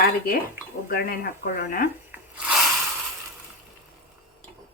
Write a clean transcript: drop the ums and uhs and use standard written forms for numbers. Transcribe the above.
ಜಾರಿಗೆ ಒಗ್ಗರಣೆನ ಹಾಕ್ಕೊಳ್ಳೋಣ.